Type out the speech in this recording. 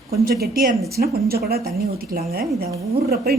கொஞ்சம் கெட்டியாக இருந்துச்சுன்னா கொஞ்சம் கூட தண்ணி ஊற்றிக்கலாங்க. இதை ஊறுறப்ப.